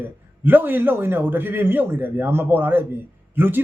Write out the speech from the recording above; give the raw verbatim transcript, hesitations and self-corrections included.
လှုပ်ရင်လှုပ်ရင်နဲ့ဟိုတဖြည်းဖြည်းမြုပ်နေတယ်ဗျာမပေါ်လာတဲ့အပြင်လူကြီး။